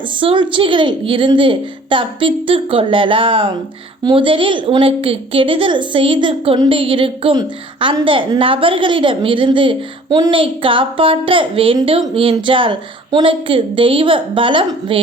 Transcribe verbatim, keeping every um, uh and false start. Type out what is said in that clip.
சூழ்ச்சிகளில் இருந்து தப்பித்து கொள்ளலாம். முதலில் உனக்கு கெடுதல் செய்து கொண்டு இருக்கும் அந்த நபர்களிடமிருந்து உன்னை காப்பாற்ற வேண்டும் என்றால் உனக்கு தெய்வ பலம்.